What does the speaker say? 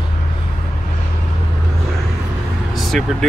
Super